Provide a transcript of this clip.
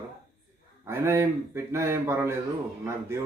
అయినా ఏం పెట్టినా ఏం పర్వాలేదు, నాకు దేవుడు.